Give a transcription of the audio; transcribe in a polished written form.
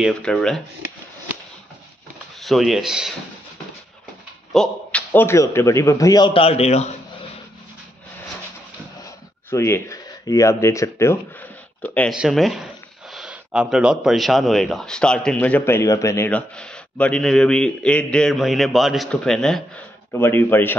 Behave कर रहा है। So yes, ओ ओके ओके बड़ी भैया उतार दे रहा। सो ये आप देख सकते हो। तो ऐसे में आपका डॉग परेशान होएगा स्टार्टिंग में जब पहली बार पहनेगा। बड़ी ने भी अभी 1-1.5 महीने बाद इसको पहना है तो बड़ी भी परेशान।